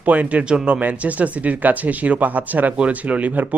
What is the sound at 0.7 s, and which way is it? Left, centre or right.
Speech, right.